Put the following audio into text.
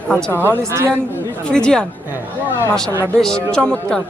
আচ্ছা, Holstein Friesian. হ্যাঁ। মাশাআল্লাহ, বেশ চমৎকার।